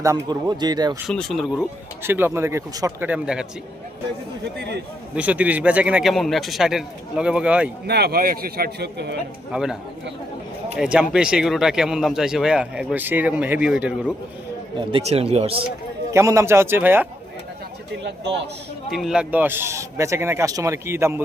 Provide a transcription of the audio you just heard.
দাম করব, যে এটা সুন্দর সুন্দর গরু, সেগুলো আপনাদেরকে খুব শর্টকাটে আমি দেখাচ্ছি। 230। বেচা কিনা কেমন? 160-এর লগে বগে হয়? না ভাই, 160 70 হবে না। হবে না। এই জাম্পে সেই গরুটা কেমন দাম চাইছে ভাইয়া? একবার সেই রকম হেভি ওয়েটের গরু দেখছিলেন ভিউয়ার্স। কেমন দাম চা হচ্ছে ভাইয়া? 3 লাখ 10। 3 লাখ 10। বেচা কিনা কাস্টমার কি দাম?